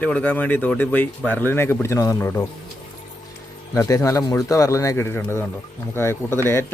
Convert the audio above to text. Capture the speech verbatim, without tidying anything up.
കൊടുക്കാൻ വേണ്ടി തോട്ടിൽ പോയി പരലിനെയൊക്കെ പിടിച്ചിട്ട് വന്നിട്ടുണ്ട് കേട്ടോ. ഇത് അത്യാവശ്യം നല്ല മുഴുത്ത പരലിനെയൊക്കെ ഇട്ടിട്ടുണ്ട്. ഇത് കണ്ടോ, നമുക്ക് ആ കൂട്ടത്തിൽ ഏറ്റവും.